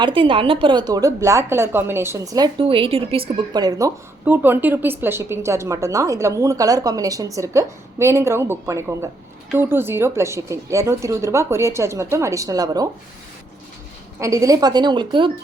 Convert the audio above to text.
அடுத்து இந்த அன்னப்பறவத்தோடு black colour காம்பினேஷன்ஸில் 280 ருபீஸ்க்கு புக் பண்ணியிருந்தோம். 220 rupees plus shipping charge மட்டும்தான். இதில் மூணு கலர் காம்பினேஷன்ஸ் இருக்குது. வேணுங்கிறவங்க புக் பண்ணிக்கோங்க. 220 plus shipping, 220 ரூபா கொரியர் சார்ஜ் மட்டும் அடிஷ்னலாக வரும். அண்ட் இதிலே பார்த்தீங்கன்னா உங்களுக்கு.